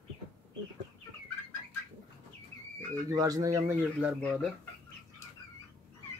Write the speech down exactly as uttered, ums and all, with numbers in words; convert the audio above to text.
E, güvercinlerin yanına girdiler bu arada.